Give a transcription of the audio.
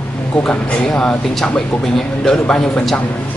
Cô cảm thấy tình trạng bệnh của mình ấy đỡ được bao nhiêu phần trăm?